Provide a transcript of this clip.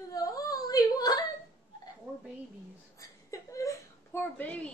The Holy One. Poor babies. Poor baby.